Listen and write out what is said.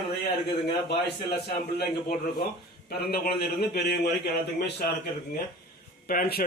நிறையா இருக்குதுங்க. பாய்ஸ் எல்லாம் சாம்பிள் தான் இங்கே போட்டிருக்கோம். பிறந்த குழந்தையிலிருந்து பெரியவங்க வரைக்கும் எல்லாத்துக்குமே ஸ்டாக் இருக்குங்க. Pant shirt.